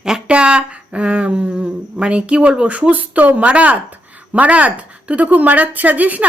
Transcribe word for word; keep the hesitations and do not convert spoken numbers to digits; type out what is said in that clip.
একটা মানে কি বলবো, সুস্থ মারাত মারাত, তুই তো খুব মারাত সাজিস না।